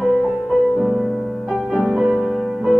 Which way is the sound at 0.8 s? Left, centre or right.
Centre.